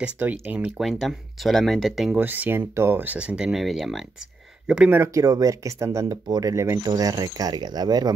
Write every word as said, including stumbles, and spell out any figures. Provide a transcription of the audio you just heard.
Estoy en mi cuenta, solamente tengo ciento sesenta y nueve diamantes. Lo primero quiero ver qué están dando por el evento de recarga. A ver, vamos.